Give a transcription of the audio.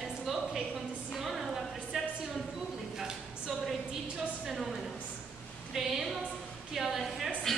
Es lo que condiciona la percepción pública sobre dichos fenómenos. Creemos que el ejército.